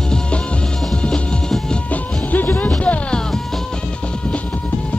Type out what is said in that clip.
Kicking it down.